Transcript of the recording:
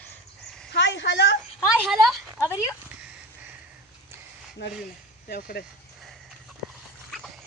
Hi, hello. Hi, hello, how are you? ನಡ್ರಿ, ಯಾವ ಕಡೆ?